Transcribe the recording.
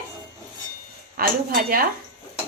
আলু ভাজা।